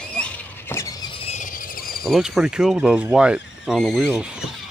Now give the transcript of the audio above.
It looks pretty cool with those white on the wheels.